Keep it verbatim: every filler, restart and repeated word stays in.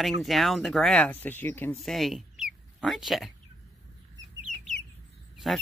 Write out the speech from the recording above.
Cutting down the grass, as you can see, aren't you? So I